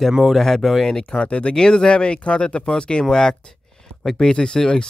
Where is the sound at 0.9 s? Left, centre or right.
Left.